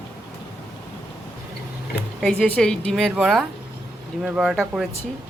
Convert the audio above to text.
এই যে সেই ডিমের বড়াটা করেছি।